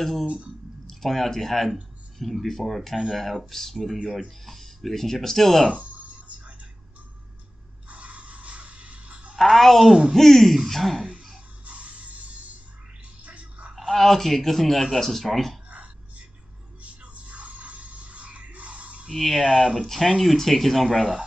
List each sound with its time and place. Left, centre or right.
0.0 s speech: centre
5.8 s a sound: right
7.9 s a sound: right
9.4 s speech: centre
11.6 s a sound: right
13.2 s music: right
13.7 s speech: centre
16.8 s music: right
19.1 s speech: centre